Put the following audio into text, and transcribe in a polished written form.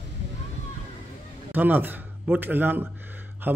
Санат, бокьилан гьаб.